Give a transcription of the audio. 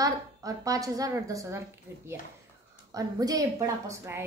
और 5000 और 10,000 की गड्डी है और मुझे ये बड़ा पसंद आया।